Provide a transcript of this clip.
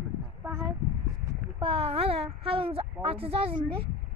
Baxın. Bax, hələ halımızı atacağız indi.